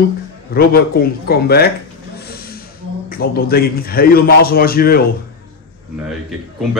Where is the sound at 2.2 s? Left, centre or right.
Left.